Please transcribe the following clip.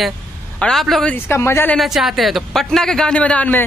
और आप लोग इसका मजा लेना चाहते हैं तो पटना के गांधी मैदान में।